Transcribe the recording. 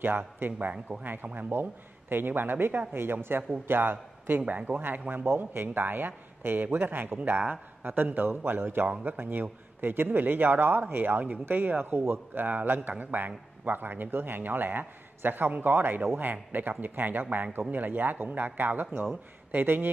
Future phiên bản của 2024. Thì như bạn đã biết á, thì dòng xe Future phiên bản của 2024 hiện tại á, thì quý khách hàng cũng đã tin tưởng và lựa chọn rất là nhiều. Thì chính vì lý do đó thì ở những cái khu vực lân cận các bạn hoặc là những cửa hàng nhỏ lẻ sẽ không có đầy đủ hàng để cập nhật hàng cho các bạn, cũng như là giá cũng đã cao rất ngưỡng. Thì tuy nhiên.